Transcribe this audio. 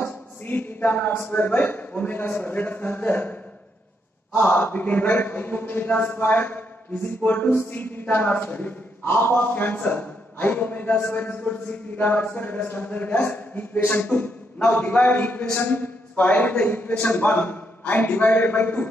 C theta naught square by omega square. Let us consider, or we can write I omega square is equal to C theta naught square. If half of cancel, I omega square is equal to C theta naught square. Let us consider it as equation 2. Now divide equation, square the equation 1 and divided by 2.